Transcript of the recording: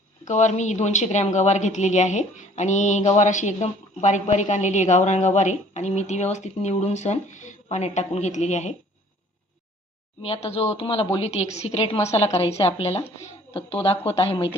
गवार मी 200 ग्रॅम गवार घेतलेली आहे आणि गवार अशी एकदम बारीक बारीक आणलेली आहे, गावरान गवार आहे आणि मी ती व्यवस्थित निवडून पाण्यात टाकून घेतलेली आहे. मी आता जो तुम्हाला बोलली होती एक सिक्रेट मसाला करायचा आहे आपल्याला, तर तो दाखवत आहे मैत्रिणी.